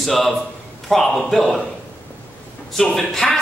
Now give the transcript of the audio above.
Of probability. So if it passes